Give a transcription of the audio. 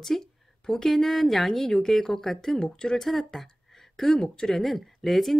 보기에는 양이 요괴의 것 같은 목줄을 찾았다. 그 목줄에는 레진.